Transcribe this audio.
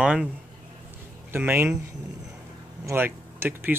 On the main, like, thick piece.